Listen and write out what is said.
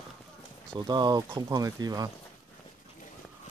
走到空旷的地方。